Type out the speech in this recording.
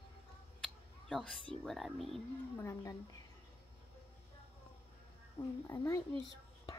Y'all see what I mean when I'm done. I might use